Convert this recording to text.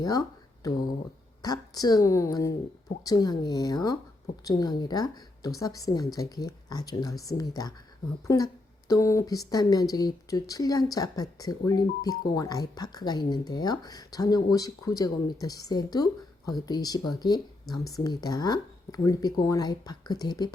또 탑층은 복층형이에요. 복층형이라 또 서비스 면적이 아주 넓습니다. 풍납동 비슷한 면적의 입주 7년차 아파트 올림픽공원 아이파크가 있는데요. 전용 59제곱미터 시세도 거기 또 20억이 넘습니다. 올림픽공원 아이파크 대비